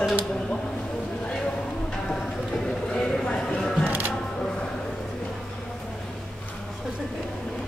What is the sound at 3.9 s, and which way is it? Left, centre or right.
Music, right.